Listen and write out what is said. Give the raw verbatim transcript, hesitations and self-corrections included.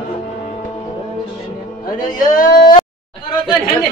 أنا يا.